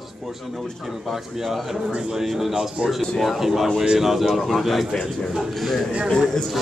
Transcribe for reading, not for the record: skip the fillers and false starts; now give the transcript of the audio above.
Fortunate nobody came and boxed me out. I had a free lane, and I was fortunate the ball came my way, and I was able to put it in.